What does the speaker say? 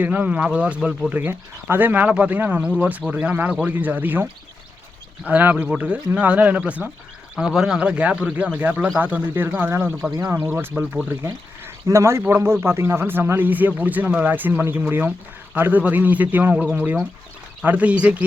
நான் 40 watts bulb போட்டிருக்கேன். அதே மேலே பார்த்தீங்கன்னா நான் 100 வாட்ஸ் போட்டிருக்கேன். ஏன்னா மேலே கோழி குஞ்சு அதிகம், அதனால் அப்படி போட்டிருக்கு. இன்னும் அதனால் என்ன ப்ளஸ்னால், அங்கே பாருங்கள், அங்கெல்லாம் கேப் இருக்குது. அந்த கேப்பெல்லாம் காற்று வந்துக்கிட்டே இருக்கும். அதனால் வந்து பார்த்தீங்கன்னா நான் 100 வாட்ஸ் பல்ப் போட்டிருக்கேன். இந்த மாதிரி போடும்போது பார்த்தீங்கன்னா ஃப்ரெண்ட்ஸ், நம்மளால் ஈஸியாக பிடிச்சி நம்ம வேக்சின் பண்ணிக்க முடியும். அடுத்து பார்த்தீங்கன்னா ஈஸியாக தீவனம் கொடுக்க முடியும். அடுத்து ஈஸியாக.